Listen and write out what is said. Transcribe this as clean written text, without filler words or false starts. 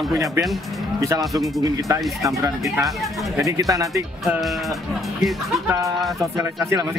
Punya band bisa langsung hubungin kita di Instagram kita. Jadi kita nanti kita sosialisasi lah, Mas.